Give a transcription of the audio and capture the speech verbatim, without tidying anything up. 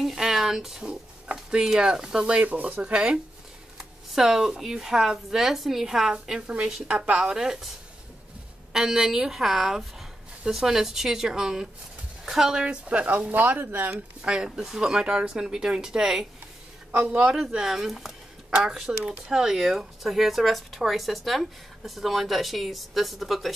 And the, uh, the labels, okay? So you have this, and you have information about it. And then you have, this one is choose your own colors, but a lot of them, I, this is what my daughter's gonna be doing today. A lot of them actually will tell you. So here's the respiratory system. This is the one that she's, this is the book that